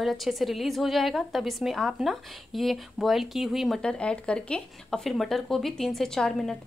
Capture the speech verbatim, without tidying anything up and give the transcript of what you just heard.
Oil अच्छे से release हो जाएगा तब इसमें आप ना ये बॉयल की हुई मटर ऐड करके और फिर मटर को भी तीन से चार मिनट।